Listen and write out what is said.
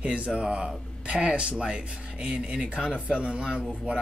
his past life, and it kind of fell in line with what